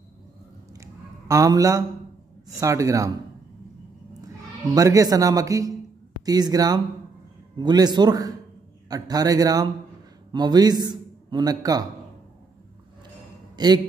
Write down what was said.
आंवला 60 ग्राम, बर्गे सनामकी 30 ग्राम, गुले सुर्ख 18 ग्राम, मवीज़ मुनक्का 1।